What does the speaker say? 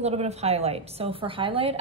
A little bit of highlight. So for highlight,